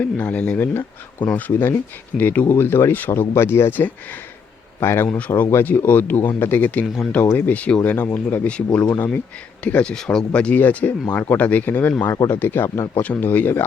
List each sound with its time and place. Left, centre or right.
0.0 s speech: left
6.8 s speech: centre
7.3 s speech: left
8.4 s speech: centre; by 12.8 s left
13.0 s speech: left